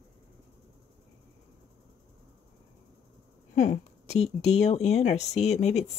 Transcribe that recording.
D-O-N or C, maybe it's